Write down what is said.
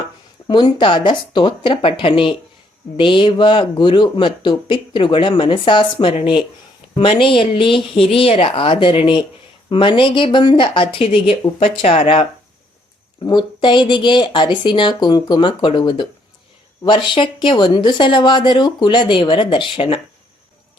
ಮುಂತಾದ ಸ್ತೋತ್ರ ಪಠನೆ, ದೇವ, ಗುರು ಮತ್ತು ಪಿತೃಗಳ ಮನಸಾಸ್ಮರಣೆ, ಮನೆಯಲ್ಲಿ ಹಿರಿಯರ ಆದರಣೆ, ಮನೆಗೆ ಬಂದ ಅತಿಥಿಗೆ ಉಪಚಾರ, ಮುತ್ತೈದೆಗೆ ಅರಿಸಿನ ಕುಂಕುಮ ಕೊಡುವುದು, ವರ್ಷಕ್ಕೆ ಒಂದು ಸಲವಾದರೂ ಕುಲದೇವರ ದರ್ಶನ.